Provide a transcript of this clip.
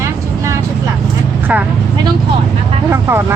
ชุดหน้าชุดหลังนะ ค่ะ ไม่ต้องถอดนะคะ ไม่ต้องถอดนะ